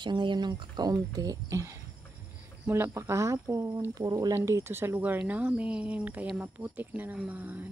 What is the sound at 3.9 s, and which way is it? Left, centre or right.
Speech, right.